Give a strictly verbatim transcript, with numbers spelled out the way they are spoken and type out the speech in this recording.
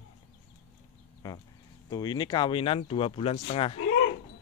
Nah, tuh ini kawinan dua bulan setengah.